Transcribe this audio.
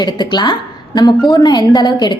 எடுத்துக்கலாம். நம்ம பூர்ணம் எந்த அளவுக்கு.